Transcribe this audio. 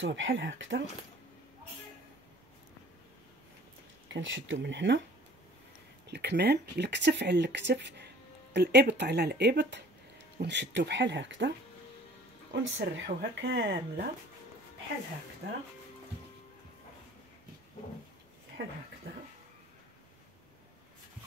بحال هكذا كنشدو من هنا الكمام، الكتف على الكتف، الابط على الابط، ونشدو بحال هكذا ونسرحوها كاملة بحال هكذا بحال هكذا.